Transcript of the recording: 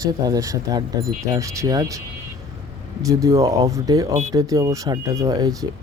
তাদের সাথে আড্ডা দিতে আসছি আজ। যদিও অফ ডেতে অবশ্য আড্ডা দেওয়া এই যে।